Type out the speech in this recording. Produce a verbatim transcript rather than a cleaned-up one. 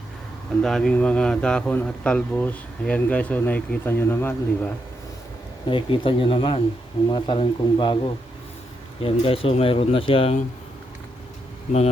Ang daming mga dahon at talbos. Ayan guys, so nakikita nyo naman, di ba? Nakikita nyo naman ang mga tanim kong bago. Ayan guys, so mayroon na siyang mga